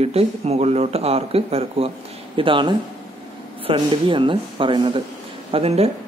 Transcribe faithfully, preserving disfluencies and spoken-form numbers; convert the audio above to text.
മുകളിലോട്ട് ആർക്ക് വരക്കുക. ഇതാണ് ഫ്രണ്ട് വ്യൂ എന്ന് പറയുന്നത്. അതിന്റെ.